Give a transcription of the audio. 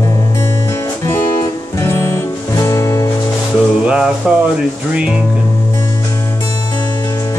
So I started drinking.